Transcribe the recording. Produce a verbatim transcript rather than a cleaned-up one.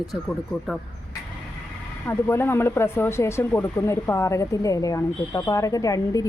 വെച്ചാൽ കൊടുക്കും കേട്ടോ. അതുപോലെ നമ്മൾ പ്രസവശേഷം കൊടുക്കുന്ന ഒരു പാറകത്തിൻ്റെ ഇലയാണ് ഇത് കേട്ടോ. പാറകം രണ്ട്.